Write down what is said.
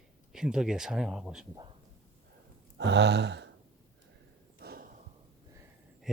힘들게 산행을 하고 있습니다. 아.